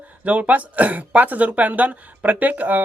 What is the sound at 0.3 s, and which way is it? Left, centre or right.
Speech, right.